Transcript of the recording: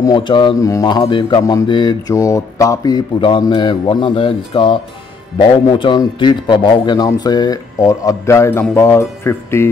मोचन महादेव का मंदिर जो तापी पुराण में वर्णन है, जिसका भवमोचन तीर्थ प्रभाव के नाम से, और अध्याय नंबर 50।